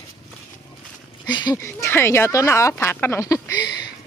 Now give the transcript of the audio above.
Trời giờ tôi nó ở phạt cái nó.